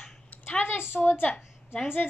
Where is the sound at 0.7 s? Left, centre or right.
Left.